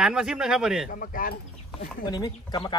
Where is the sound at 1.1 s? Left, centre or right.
Left.